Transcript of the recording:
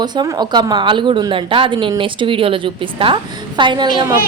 కోసం ఒక మాల్ కూడా ఉందంట, అది నేను నెక్స్ట్ వీడియోలో చూపిస్తా. ఫైనల్గా మా